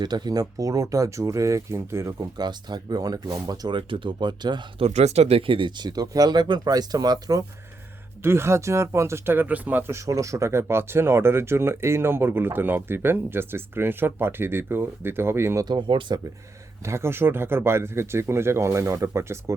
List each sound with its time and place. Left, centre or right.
0.0 s speech: right
2.1 s speech: right
3.8 s speech: right
5.5 s speech: right
8.2 s speech: right
9.9 s speech: right
15.6 s speech: right
16.8 s speech: right